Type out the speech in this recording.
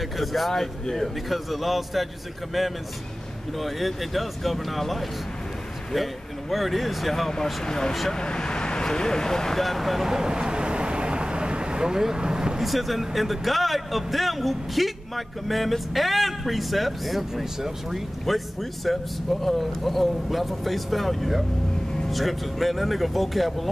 The guy, yeah. Because the law, statutes, and commandments, you know, it does govern our lives. Yeah. And the word is Yahweh Hashem Yahushua. So yeah, we're going to be guided by the Lord. Go ahead. He says, and the guide of them who keep my commandments and precepts. And precepts, read. Wait, precepts? Uh-oh, not for face value. Yep. Scriptures, man, that nigga vocab.